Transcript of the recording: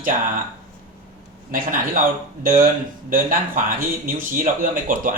จะ ในขณะที่เราเดินเดินด้านขวาที่นิ้วชี้เราเอื้อมไปกดตัว